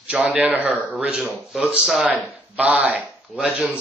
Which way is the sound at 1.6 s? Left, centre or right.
Centre.